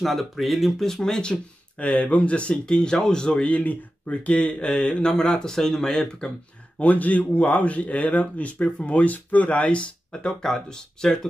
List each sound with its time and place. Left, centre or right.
0.0 s speech: centre
1.8 s speech: left; by 3.4 s centre
3.4 s speech: left
5.0 s speech: centre
6.8 s speech: left
8.6 s speech: left
8.9 s speech: left
10.4 s speech: centre